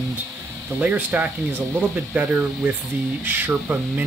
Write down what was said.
The layer stacking is a little bit better with the Sherpa Mini.